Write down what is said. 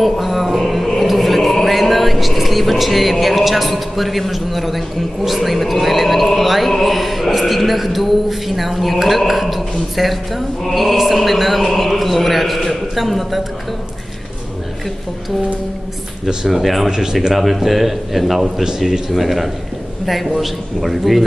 Удовлетворена и щастлива, че бях част от първия международен конкурс на името на Елена Николай и стигнах до финалния кръг, до концерта и съм една от лауреатите. Оттам нататък каквото... Да се надяваме, че ще грабнете една от престижните награди. Дай Боже. Може би.